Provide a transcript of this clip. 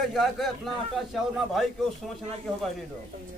जाके इतना आटा चाउर ना भाई क्यों सोचना कि हो बहनी लोग।